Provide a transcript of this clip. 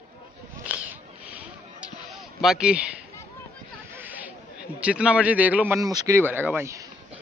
बाकी जितना मर्जी देख लो, मन मुश्किल ही भरेगा भाई।